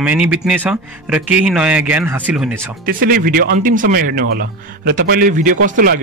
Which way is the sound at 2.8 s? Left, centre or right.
Right.